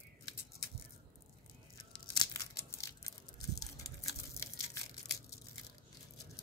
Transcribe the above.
(no speech)